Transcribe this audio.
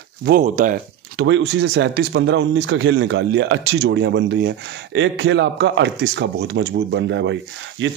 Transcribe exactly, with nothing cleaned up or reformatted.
वो होता है। तो भाई उसी से सैंतीस पंद्रह उन्नीस का खेल निकाल लिया, अच्छी जोड़ियां बन रही हैं। एक खेल आपका अड़तीस का बहुत मजबूत बन रहा है भाई, ये।